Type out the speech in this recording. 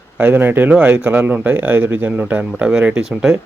5 నైటీలు 5 కలర్లు ఉంటాయి, 5 డిజైన్లు ఉంటాయి అనమాట. వెరైటీస్ ఉంటాయి.